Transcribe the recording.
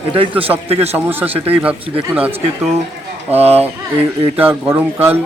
এটাই তো সব থেকে সমস্যা, সেটাই ভাবছি। দেখুন, আজকে তো এটা গরমকাল।